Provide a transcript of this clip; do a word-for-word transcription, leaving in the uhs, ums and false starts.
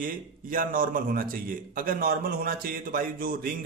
या नॉर्मल होना चाहिए। अगर नॉर्मल होना चाहिए तो भाई जो रिंग।